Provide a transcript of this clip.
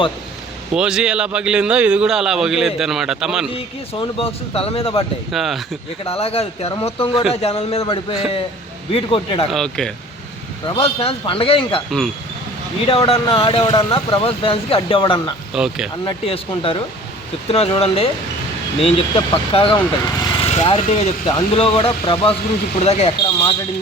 OG ఎలా పగిలిందో ఇది కూడా అలా పగిలిద్ది అనమాట. తమన్. ఓజీకి సౌండ్ బాక్స్ తల మీద పడ్డాయి. ఇక్కడ అలా కాదు, తెర మొత్తం కూడా జనాల మీద పడిపోయి బీట్ కొట్టాడు అక్కడ. ప్రభాస్ ఫ్యాన్స్ పండగే ఇంకా. ఈడెవడన్నా ఆడెవడన్నా ప్రభాస్ ఫ్యాన్స్ కి అడ్డెవడన్నా అన్నట్టు వేసుకుంటారు. చెప్తున్నా చూడండి, నేను చెప్తే పక్కాగా ఉంటుంది, క్లారిటీగా చెప్తా. అందులో కూడా ప్రభాస్ గురించి ఇప్పుడు దాకా ఎక్కడ మాట్లాడింది.